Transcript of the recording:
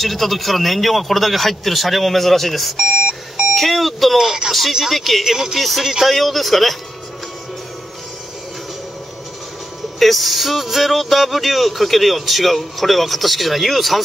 入れた時から燃料がこれだけ入ってる車両も珍しいです。ケンウッドの CD デッキ MP3 対応ですかね。S0W×4 違う、これは型式じゃない。 U3。